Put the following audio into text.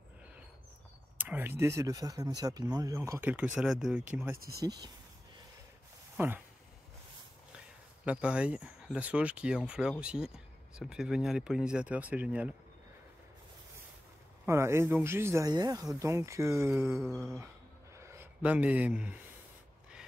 Voilà, l'idée c'est de le faire quand même assez rapidement. J'ai encore quelques salades qui me restent ici. Voilà. Là pareil, la sauge qui est en fleurs aussi. Ça me fait venir les pollinisateurs, c'est génial. Voilà, et donc juste derrière, donc mes